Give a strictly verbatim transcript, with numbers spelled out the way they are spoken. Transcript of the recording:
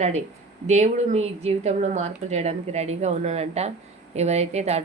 Ready. దేవుడు మీ జీవితంలో మార్పులు చేయడానికి రెడీగా ఉన్నాడంట. ఎవరైతే థర్డ్.